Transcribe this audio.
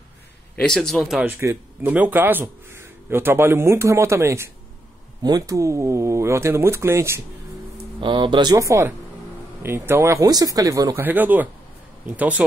Essa é a desvantagem, porque no meu caso, eu trabalho muito remotamente. Eu atendo muito cliente, Brasil afora. Então é ruim você ficar levando o carregador. Então se eu